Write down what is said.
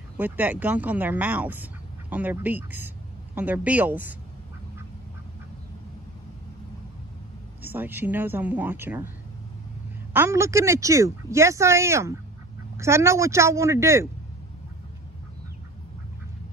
With that gunk on their mouths, on their beaks, on their bills. It's like she knows I'm watching her. I'm looking at you. Yes, I am. Because I know what y'all want to do.